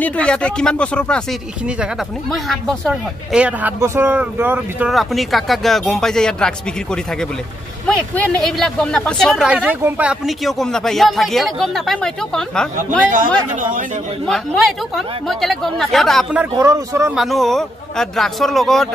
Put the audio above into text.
আপুনিতো ইয়াতে কিমান বছৰৰ পৰা আছে এইখিনি জেগাত আপুনি? মই 7 বছৰ হ'ল। এই ইয়াত 7 বছৰৰ ভিতৰত আপুনি কাক কাক গম পাই যে ইয়াত ড্ৰাগছ বিক্ৰী কৰি থাকে বুলি? মই একোৱে এইবিলাক গম নাপাওঁ। চব ৰাইজে গম পায়, আপুনি কিয় গম নাপায় ইয়াত থাকি? গম নাপায়, মই এইটো ক'ম, মই এইটো ক'ম, মই কেলে গম নাপাওঁ। ইয়াত আপোনাৰ ঘৰৰ ওচৰৰ মানুহ ড্ৰাগছৰ লগত।